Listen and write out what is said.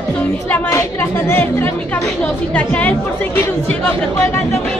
Soy la maestra, está destra en mi camino. Si te caes por seguir un ciego que juega al dominó.